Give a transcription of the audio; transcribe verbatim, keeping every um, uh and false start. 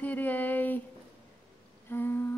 T D A.